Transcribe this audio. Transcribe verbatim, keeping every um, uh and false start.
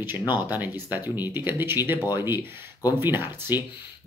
Nota negli Stati Uniti, che decide poi di confinarsi.